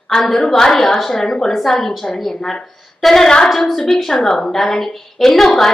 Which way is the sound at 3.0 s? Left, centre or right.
Centre.